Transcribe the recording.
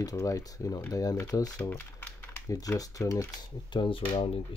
The right, you know, diameter, so you just turn it, it turns around and it.